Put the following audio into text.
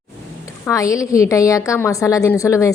Oil heat అయ్యాక మసాలా దినుసులు.